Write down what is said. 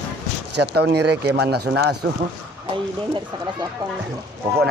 Siattaunni rekeng mannasu-nasu? Ai, de' nggak bisa kada siattaung. Pokokna.